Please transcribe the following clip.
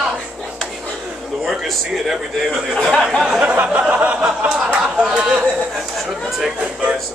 The workers see it every day when they walk in. Shouldn't take them by surprise.